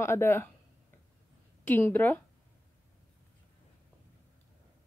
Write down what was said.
Ada Kingdra.